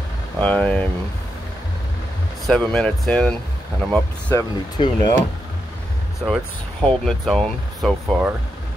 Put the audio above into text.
I'm 7 minutes in and I'm up to 72 now. So it's holding its own so far.